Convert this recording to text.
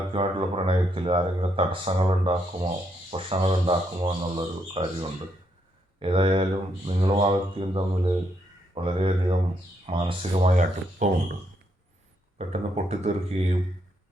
വ്യക്തിയുമായിട്ടുള്ള പ്രണയത്തിൽ ആരെങ്കിലും തടസ്സങ്ങളുണ്ടാക്കുമോ, പ്രശ്നങ്ങളുണ്ടാക്കുമോ എന്നുള്ളൊരു കാര്യമുണ്ട്. ഏതായാലും നിങ്ങളും ആ വ്യക്തിയും തമ്മിൽ വളരെയധികം മാനസികമായ അടുപ്പമുണ്ട്. പെട്ടെന്ന് പൊട്ടിത്തെറിക്കുകയും.